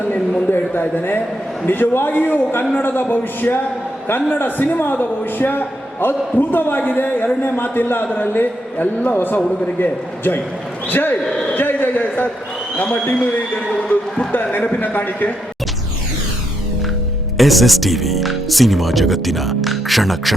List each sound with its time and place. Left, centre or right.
0.5 s a man's voice: left
11.5 s a sound: left
12.7 s a man's voice: left
17.3 s speech: centre